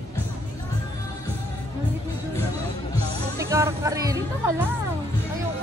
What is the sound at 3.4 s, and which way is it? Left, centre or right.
Music, centre.